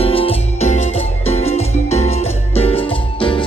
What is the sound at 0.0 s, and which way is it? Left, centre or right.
Music, centre.